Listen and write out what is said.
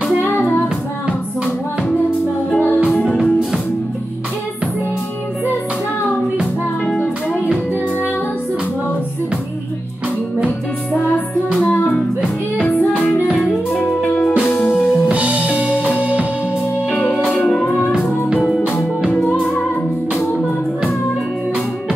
That I found someone that loves me. It seems as though we found the way that love's supposed to be. You make the stars come out for eternity.